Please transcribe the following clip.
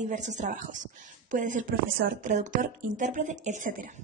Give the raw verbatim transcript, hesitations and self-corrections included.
Diversos trabajos. Puede ser profesor, traductor, intérprete, etcétera.